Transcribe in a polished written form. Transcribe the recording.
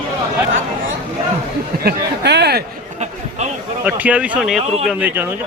2801 રૂપિયામાં વેચાણું છે.